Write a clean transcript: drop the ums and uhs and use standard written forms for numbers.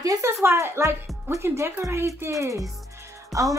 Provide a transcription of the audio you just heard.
I guess that's why, like, we can decorate this. Oh.